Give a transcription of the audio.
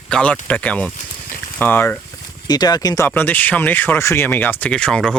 কালারটা কেমন। আর এটা কিন্তু আপনাদের সামনে সরাসরি আমি গাছ থেকে সংগ্রহ।